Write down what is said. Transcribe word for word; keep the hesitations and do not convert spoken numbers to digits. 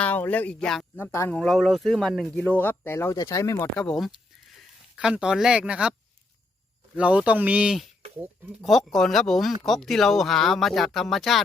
าวแล้วอีกอย่างน้ำตาลของเราเราซื้อมาหนึ่งกิโลครับ แต่เราจะใช้ไม่หมดครับผม ขั้นตอนแรกนะครับ เราต้องมี ครกก่อนครับผมครกที่เราหามาจากธรรมชาติ